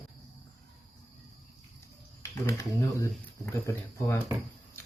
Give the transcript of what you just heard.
บ่ต้องปรุงแนวอื่น ปรุงแต่ปลาแดก เพราะว่า